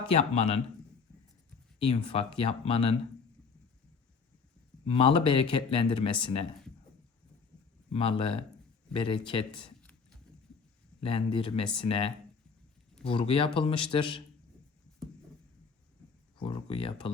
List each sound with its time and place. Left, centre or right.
0.1 s speech: left
1.9 s speech: left
4.9 s speech: left
7.9 s speech: centre
11.0 s speech: centre
16.4 s speech: centre